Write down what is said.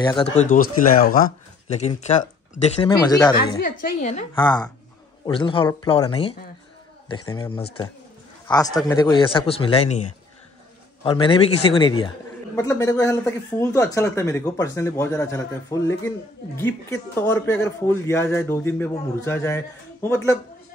भैया का तो कोई दोस्त ही लाया होगा, लेकिन क्या देखने में मज़ेदार है। आज भी अच्छा ही है ना? हाँ, ओरिजिनल फ्लावर है ना ये, देखने में मस्त है। आज तक मेरे को ऐसा कुछ मिला ही नहीं है और मैंने भी किसी को नहीं दिया। मतलब मेरे को ऐसा लगता है कि फूल तो अच्छा लगता है मेरे को पर्सनली, बहुत ज़्यादा अच्छा लगता है फूल, लेकिन गिफ्ट के तौर पे अगर फूल दिया जाए 2 दिन में वो मुरझा जाए, वो मतलब।